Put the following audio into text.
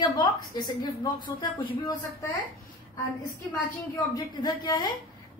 Box, जैसे gift box होता है, कुछ भी हो सकता है। एंड इसकी मैचिंग की ऑब्जेक्ट इधर क्या है?